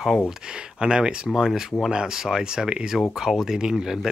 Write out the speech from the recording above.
Cold. I know it's -1 outside, so it is all cold in England, but